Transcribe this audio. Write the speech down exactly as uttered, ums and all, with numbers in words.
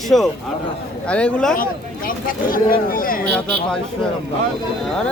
আর এগুলা? দুই হাজার বাইশশো।